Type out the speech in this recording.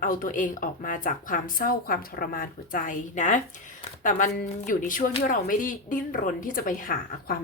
เอาตัวเองออกมาจากความเศร้าความทรมานหัวใจนะ แต่มันอยู่ในช่วงที่เราไม่ได้ดิ้นรนที่จะไปหาความ